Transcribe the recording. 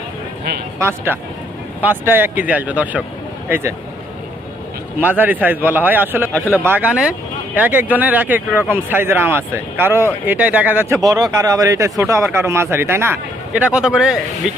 পাঁচটা, পাঁচটায় 1 কেজি আসবে দর্শক। এই যে মাঝারি সাইজ বলা হয়। আসলে আসলে বাগানে এক একজনের এক এক রকম সাইজের আম আছে। কারো এটাই দেখা যাচ্ছে বড়, কারো আবার এটাই ছোট, আবার কারো মাঝারি, তাই না? এটা কত করে?